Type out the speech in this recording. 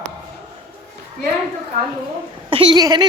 ಏನಾಯ್ತು ಕಾಲು? ಏನಿಲ್ಲ.